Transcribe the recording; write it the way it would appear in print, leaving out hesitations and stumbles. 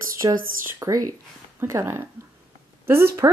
It's just great. Look at it. This is perfect.